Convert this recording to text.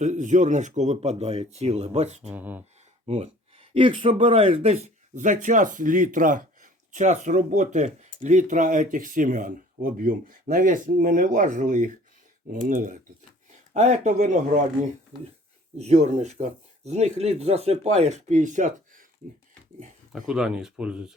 Зернишко випадає ціле, бачите? От. Їх собираєш десь за час літра, час роботи літра этих семян об'єм. На вес ми не важили їх. Ну, не этот. А це виноградні зернишка. З них літ засипаєш 50. А куда они используются?